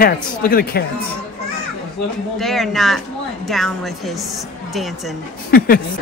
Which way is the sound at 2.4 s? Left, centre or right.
Centre.